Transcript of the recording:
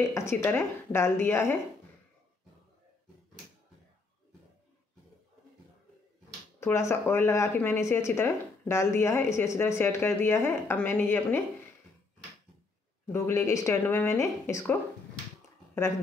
अच्छी तरह डाल दिया है। थोड़ा सा ऑयल लगा के मैंने इसे अच्छी तरह डाल दिया है, इसे अच्छी तरह सेट कर दिया है। अब मैंने ये अपने ढोकले के स्टैंड में मैंने इसको रख।